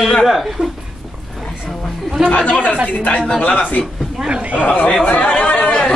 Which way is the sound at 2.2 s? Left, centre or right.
Left.